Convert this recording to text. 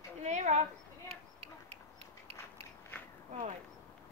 Come here, Ross. Right.